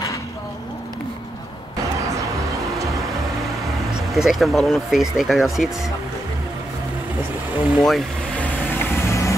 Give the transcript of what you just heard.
Het is echt een ballonnenfeest, dat je dat ziet. Dat is echt heel mooi.